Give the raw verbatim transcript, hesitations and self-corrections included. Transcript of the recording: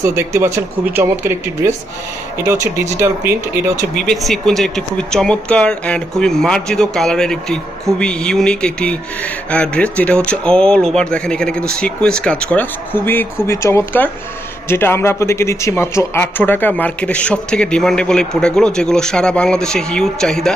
তো দেখতে পাচ্ছেন, খুবই চমৎকার একটি ড্রেস। এটা হচ্ছে ডিজিটাল প্রিন্ট, এটা হচ্ছে বিবেক সিকোয়েন্সের একটি খুবই চমৎকার অ্যান্ড খুবই মার্জিত কালারের একটি খুবই ইউনিক একটি ড্রেস, যেটা হচ্ছে অল ওভার দেখেন এখানে কিন্তু সিকোয়েন্স কাজ করা, খুবই খুবই চমৎকার, যেটা আমরা আপনাদেরকে দিচ্ছি মাত্র আটশো টাকা। মার্কেটের সব থেকে ডিমান্ডেবল এই প্রোডাক্টগুলো, যেগুলো সারা বাংলাদেশে হিউজ চাহিদা।